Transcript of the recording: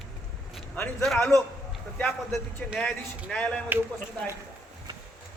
आणि जर आलो तर त्या पद्धतीचे न्यायाधीश न्यायालयामध्ये उपस्थित आहेत का?